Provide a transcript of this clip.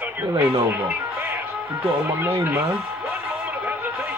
It ain't over. Forgotten my name, man.